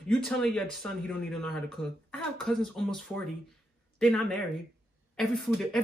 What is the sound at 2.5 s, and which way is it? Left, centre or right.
Speech, centre.